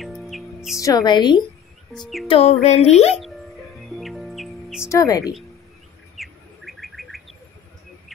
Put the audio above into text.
Strawberry, strawberry, strawberry.